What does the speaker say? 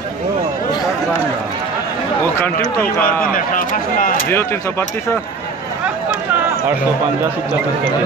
वो कंटिन्यू तो का 0332 885 36।